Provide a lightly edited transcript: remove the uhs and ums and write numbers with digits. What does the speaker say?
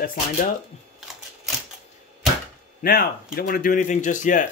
That's lined up. Now, you don't want to do anything just yet.